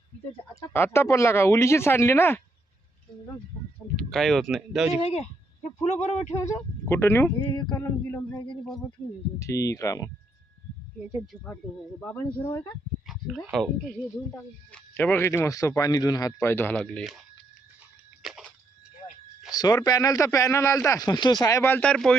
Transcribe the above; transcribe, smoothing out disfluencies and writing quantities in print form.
इथं आता. आत्ता पडला का? उलीशी सांडली ना, काही होत नाही, जाऊ दे. हे घे, हे फुलं बरोबर ठेवायचं. कुठं नेऊ? हे कलम गिलम आहे त्याने बरोबर ठेवून द्यायचं. ठीक आहे मग. याच्यात झोपाट ठेवायचं. बाबाने झुरव आहे का? हो. हे धुवून टाक. हे बघ, किती मस्त पाणी धुवून हात पाय धुवा लागले. सौर पॅनलचा पॅनल आलता, पण तो साहेब आलता रे.